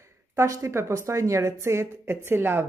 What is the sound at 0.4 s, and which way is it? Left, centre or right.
A woman's voice, right.